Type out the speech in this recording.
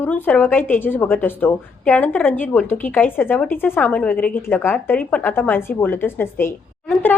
दुरून सर्व काही तेजस बघत असतो. त्यानंतर रणजित बोलतो की काही सजावटीचं सामान वगैरे घेतलं का? तरी पण आता मानसी बोलतच नसते. त्यानंतर.